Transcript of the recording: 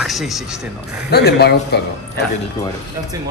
シしてんの。なんで迷ったの？あげに行くまで。